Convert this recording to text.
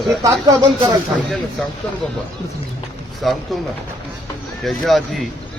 हे तात्काळ बंद करायला सांगा. सांगतो ना, सांगतो ना बाबा, सांगतो ना. त्याच्या आधी.